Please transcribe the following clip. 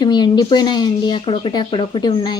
ఎండిపోయినాయండి. అక్కడొకటి అక్కడొకటి ఉన్నాయి.